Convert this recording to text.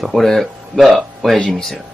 俺が親父に見せる。